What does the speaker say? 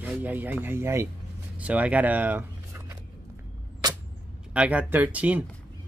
Ay, ay, ay, ay, ay. So I got 13.